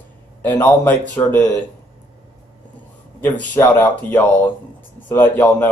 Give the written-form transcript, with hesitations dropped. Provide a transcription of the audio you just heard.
And I'll make sure to give a shout out to y'all so that y'all know.